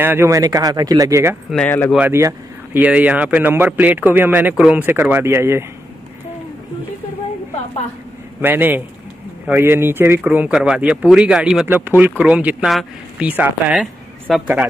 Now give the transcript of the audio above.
नया जो मैंने कहा था कि लगेगा, नया लगवा दिया। ये यहाँ पे नंबर प्लेट को भी मैंने क्रोम से करवा दिया, ये पापा मैंने, और ये नीचे भी क्रोम करवा दिया। पूरी गाड़ी मतलब फुल क्रोम, जितना पीस आता है सब करा।